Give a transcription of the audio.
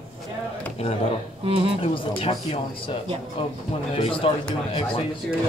Enter battle. Mm-hmm. It was the Tachyon set of when they started doing the Xyz.